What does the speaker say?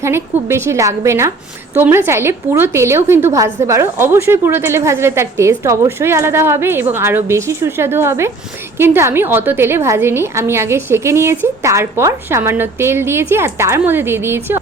এখানে খুব বেশি লাগবে না। তোমরা চাইলে পুরো তেলেও কিন্তু ভাজতে পারো। অবশ্যই পুরো তেলে ভাজলে তার টেস্ট অবশ্যই আলাদা হবে এবং আরও বেশি সুস্বাদু হবে, কিন্তু আমি অত তেলে ভাজিনি, আমি আগে সেকে নিয়েছি, তারপর সামান্য তেল দিয়েছি আর তার মধ্যে দিয়ে দিয়েছি।